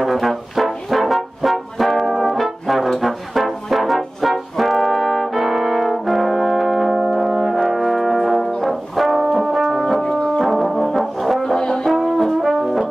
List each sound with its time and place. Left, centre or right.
0.0 s brass instrument: centre
5.4 s brass instrument: centre
8.5 s music: centre
9.8 s music: centre
10.4 s brass instrument: centre
11.4 s brass instrument: centre
11.9 s brass instrument: centre
12.4 s brass instrument: centre